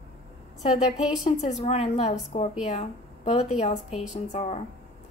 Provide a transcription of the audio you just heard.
So their patience is running low, Scorpio. Both of y'all's patience are.